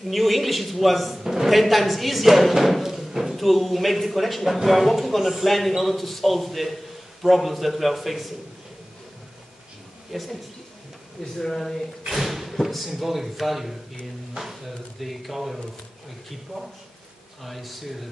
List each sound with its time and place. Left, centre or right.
0.1 s a woman's voice: centre
10.1 s a woman's voice: centre
11.3 s speech: centre
12.1 s a sound: centre
12.6 s a woman's voice: centre
17.4 s a woman's voice: centre